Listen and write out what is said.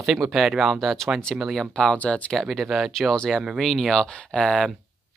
I think we paid around £20 million to get rid of Jose Mourinho.